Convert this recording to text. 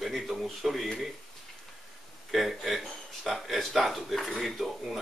Benito Mussolini, che è stato definito una